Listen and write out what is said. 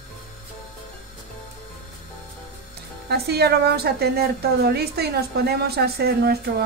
Así ya lo vamos a tener todo listo y nos ponemos a hacer nuestro